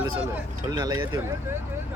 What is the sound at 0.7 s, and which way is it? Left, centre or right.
Speech, centre.